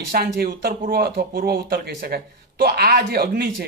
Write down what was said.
ઈશાન છે એ ઉત્તર પૂર્વ અથવા પૂર્વ ઉત્તર કહી શકાય. તો આ જે અગ્નિ છે.